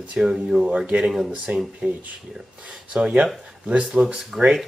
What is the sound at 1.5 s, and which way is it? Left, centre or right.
Speech, right.